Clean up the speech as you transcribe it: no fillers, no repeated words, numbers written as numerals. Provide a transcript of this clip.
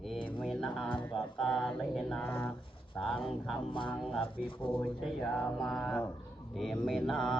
Iminā sakkārena taṃ dhammaṃ abhipūjayāma. Iminā